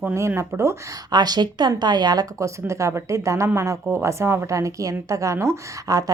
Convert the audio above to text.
ఉన్నప్పుడు ఆ శక్తి అంతా యాలకకు వస్తుంది. కాబట్టి ధనం మనకు వశం అవ్వటానికి ఎంతగానో ఆ.